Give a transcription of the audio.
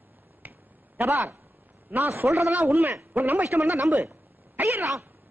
தபார், நான் சொல்றதெல்லாம் உண்மை. உனக்கு நம்ப இஷ்டம் இருந்தா நம்பு. ஐயரா.